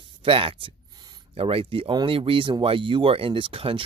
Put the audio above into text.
Fact. All right. The only reason why you are in this country.